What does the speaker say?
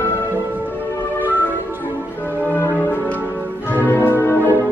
(no speech)